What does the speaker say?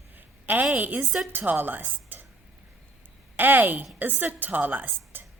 A is the tallest. A is the tallest.